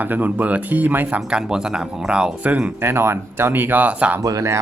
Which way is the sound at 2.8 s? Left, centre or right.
Right.